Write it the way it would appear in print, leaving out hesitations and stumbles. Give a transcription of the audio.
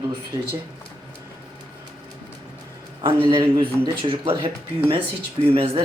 Sürece annelerin gözünde çocuklar hep büyümez, hiç büyümezler.